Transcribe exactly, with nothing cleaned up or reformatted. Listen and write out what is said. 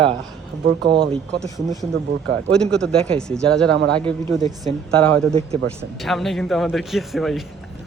বোরকাওয়ালি, কত সুন্দর সুন্দর বোরকা। ওই দিন কত দেখাইছি, যারা যারা আমার আগের ভিডিও দেখছেন তারা হয়তো দেখতে পারছেন। সামনে কিন্তু আমাদের কি আছে ভাই?